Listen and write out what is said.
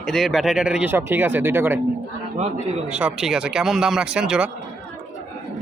এদের ব্যাটারি ট্যাটারি কি সব ঠিক আছে? দুইটা করে সব ঠিক আছে। কেমন দাম রাখছেন জোড়া?